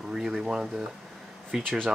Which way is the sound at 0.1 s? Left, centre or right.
Centre.